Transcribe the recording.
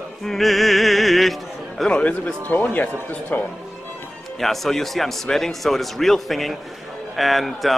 Nicht. I don't know, is it this tone? Yes, it's this tone. Yeah, so you see I'm sweating, so it is real singing. And